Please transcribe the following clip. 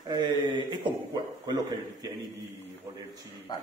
E comunque quello che ritieni di volerci.